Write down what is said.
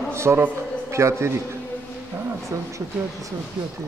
45-й рік. А, 44, 45.